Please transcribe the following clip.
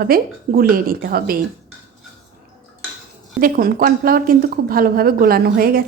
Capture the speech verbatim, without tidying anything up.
গুলিয়ে নিতে হবে। দেখুন, কর্নফ্লাওয়ার কিন্তু খুব ভালোভাবে গোলানো হয়ে গেছে।